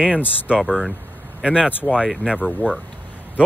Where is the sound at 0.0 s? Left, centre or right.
Right.